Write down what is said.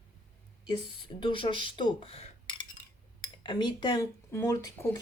Jest dużo sztuk. A mi ten multi-cookie.